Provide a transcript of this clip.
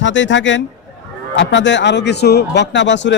সাথেই থাকেন, আপনাদের আরো কিছু বকনা বাছুর।